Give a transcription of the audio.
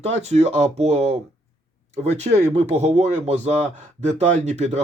А по вечері ми поговоримо за детальні підрахунки.